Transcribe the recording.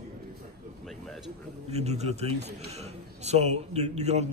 Make magic, really. You can do good things. So you're going.